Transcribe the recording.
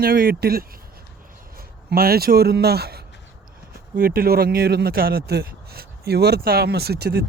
വീട്ടിൽ മഴ ചോരുന്ന വീട്ടിലുറങ്ങിയിരുന്ന കാലത്ത് ഇവർ താമസിച്ചത്.